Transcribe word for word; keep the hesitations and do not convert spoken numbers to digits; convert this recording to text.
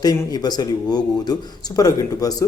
Time ಈ ಬಸ್ಸಲ್ಲಿ ಹೋಗುವುದು. ಸೂಪರ್ ಆಗಿ ಉಂಟು ಬಸ್ಸು.